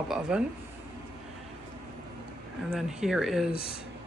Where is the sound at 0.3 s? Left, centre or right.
Centre.